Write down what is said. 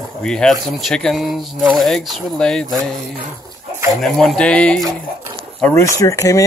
We had some chickens, no eggs would lay, lay. And then one day, a rooster came